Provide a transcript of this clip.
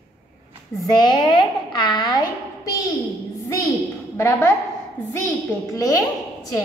ZIP, zip, બરાબર? Zip એટલે chain.